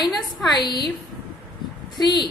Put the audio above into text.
-5 3।